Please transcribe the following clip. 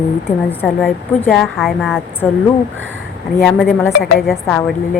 इथे माझी चालू आहे पूजा. हाय माझं आजचं लुक आणि यामध्ये मला सगळ्यात जास्त आवडलेले.